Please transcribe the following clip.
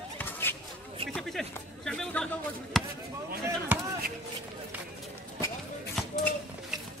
पीछे पीछे।